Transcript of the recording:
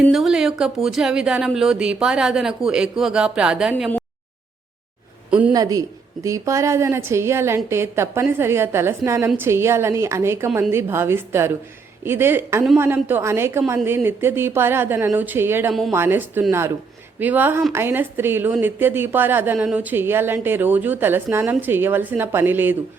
హిందువుల యొక్క పూజా విధానంలో దీపారాధనకు ఎక్కువగా ప్రాధాన్యము ఉన్నది. దీపారాధన చెయ్యాలంటే తప్పనిసరిగా తలస్నానం చెయ్యాలని అనేక మంది భావిస్తారు. ఇదే అనుమానంతో అనేక మంది నిత్య దీపారాధనను చేయడము మానేస్తున్నారు. వివాహం అయిన స్త్రీలు నిత్య దీపారాధనను చెయ్యాలంటే రోజూ తలస్నానం చేయవలసిన పని లేదు.